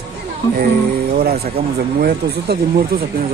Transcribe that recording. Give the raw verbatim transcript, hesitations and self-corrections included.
Uh-huh. Eh, ahora sacamos de muertos, otras de muertos apenas.